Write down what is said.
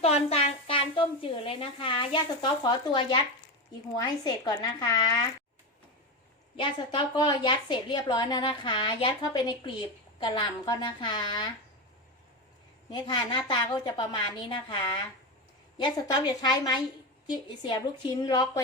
ตอนการต้มจืดเลยนะคะย่าสต๊อปขอตัวยัดอีกหัวให้เสร็จก่อนนะคะ ย่าสต๊อปก็ยัดเสร็จเรียบร้อยแล้วนะคะ ยัดเข้าไปในกลีบกระหล่ำเขานะคะ นี่ค่ะหน้าตาก็จะประมาณนี้นะคะ ย่าสต๊อปจะใช้ไม้ เสียบลูกชิ้นล็อกไว้